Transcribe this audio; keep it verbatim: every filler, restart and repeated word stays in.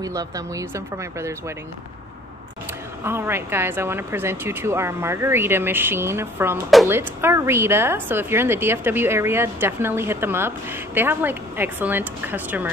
We love them. We use them for my brother's wedding. All right, guys, I want to present you to our margarita machine from Lit-Arita. So if you're in the D F W area, definitely hit them up. They have like excellent customer